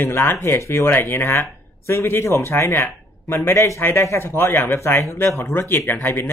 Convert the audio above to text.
1 ล้าน page view อะไรอย่างเงี้ยนะฮะซึ่งวิธีที่ผมใช้เนี่ยมันไม่ได้ใช้ได้แค่เฉพาะอย่างเว็บไซต์เรื่องของธุรกิจอย่างไทยวินเน